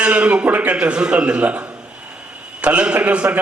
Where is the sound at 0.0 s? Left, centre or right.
Right.